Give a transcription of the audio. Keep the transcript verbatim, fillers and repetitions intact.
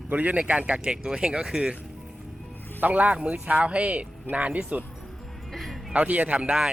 กลยุทธ์ในการกักเก็บตัวเองก็คือ ต้องลากมื้อเช้าให้นานที่สุด เท่าที่จะทำได้